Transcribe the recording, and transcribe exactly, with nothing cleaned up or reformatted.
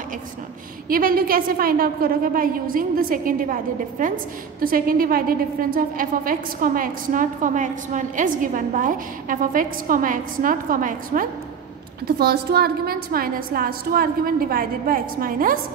X naught. ये value कैसे find out करोगे? By using the second divided difference. तो second divided difference of f of x comma x naught comma x one is given by f of x comma x naught comma x one, तो first two arguments minus last two argument divided by x minus.